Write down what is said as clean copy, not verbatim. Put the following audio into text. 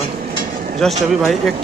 Just अभी भाई एक।